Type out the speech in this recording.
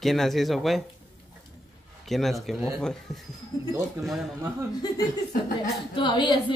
¿Quién las hizo, pues? ¿Quién las quemó, pues? Dos quemó ya nomás. Todavía sí.